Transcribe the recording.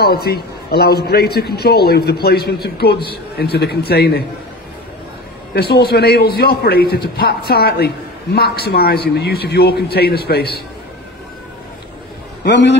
Allows greater control over the placement of goods into the container. This also enables the operator to pack tightly, maximising the use of your container space. When we look